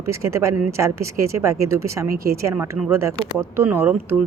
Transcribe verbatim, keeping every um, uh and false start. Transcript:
Piece খেতে পারিনি, চার পিস খেয়েছে, বাকি দু পিস আমি খেয়েছি। আর মাটনগুলো দেখো কত নরম তুল।